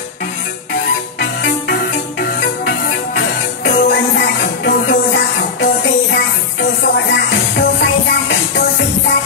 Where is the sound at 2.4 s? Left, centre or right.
Left.